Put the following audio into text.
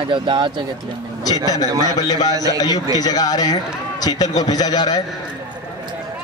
10चं घेतलं. चेतन नए बल्लेबाज अयूब की जगह आ रहे हैं, चेतन को भेजा जा रहा है।